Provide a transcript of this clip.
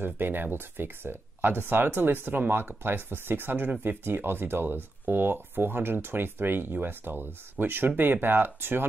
Have been able to fix it. I decided to list it on Marketplace for 650 Aussie dollars or 423 US dollars, which should be about